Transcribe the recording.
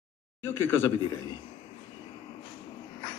Io che cosa vi direi?